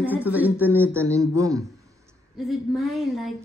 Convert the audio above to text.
To the internet and then boom. Is it mine? Like.